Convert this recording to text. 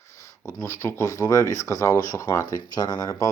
Одну щуку зловив і сказало, що хватить. Вчора на рибалку.